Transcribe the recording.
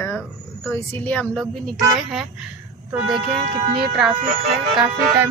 तो इसीलिए हम लोग भी निकले हैं। तो देखें कितनी ट्रैफिक है, काफ़ी टाइम।